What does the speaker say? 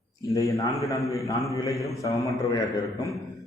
இந்த நான்கு இலைகளும் சமமற்றவையாக இருக்கும்.